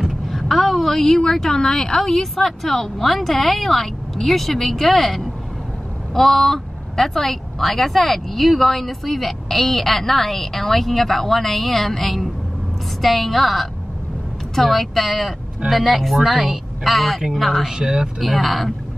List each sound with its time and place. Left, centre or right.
0.3 s a woman's voice: centre; by 2.0 s left
2.0 s a woman's voice: centre
17.6 s speech: right
18.2 s a woman's voice: centre